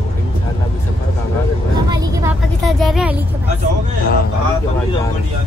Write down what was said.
इंशाअल्लाह अभी सफ़र का आगाज़ हुआ है। हम अली के पापा के साथ जा रहे हैं, अली के पास। हाँ, अली के पास जा रहे हैं।